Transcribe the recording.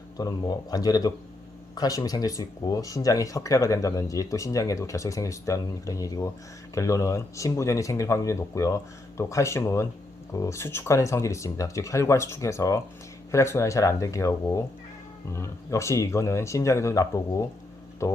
또는 뭐 관절에도 칼슘이 생길 수 있고 신장이 석회화가 된다든지 또 신장에도 결석이 생길 수 있다는 그런 얘기고, 결론은 신부전이 생길 확률이 높고요. 또 칼슘은 그 수축하는 성질이 있습니다. 즉 혈관 수축해서 혈액순환이 잘 안 되게 하고, 역시 이거는 심장에도 나쁘고 또.